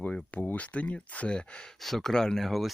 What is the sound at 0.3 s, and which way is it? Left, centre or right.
Speech, left.